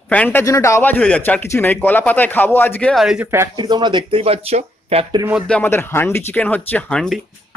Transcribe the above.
ফ্যানটার জন্য একটা আওয়াজ হয়ে যাচ্ছে, আর কিছু নেই। কলা পাতায় খাবো আজকে। আর এই যে ফ্যাক্টরি তোমরা দেখতেই পাচ্ছ, ফ্যাক্টরির মধ্যে আমাদের হান্ডি চিকেন হচ্ছে, হান্ডি।